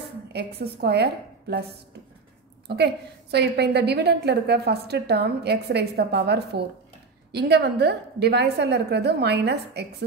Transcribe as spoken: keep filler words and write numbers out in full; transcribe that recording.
X square plus two okay so இப்போ இந்த டிவிடெண்ட்டில் இருக்க first term x raise the power four இங்கே வந்து டிவைசரில் இருக்கிறது மைனஸ் எக்ஸ்.